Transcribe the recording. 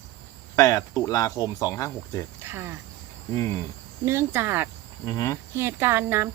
8 ตุลาคม 2567 ค่ะ อืม เนื่องจาก อือฮึ เหตุการณ์น้ำ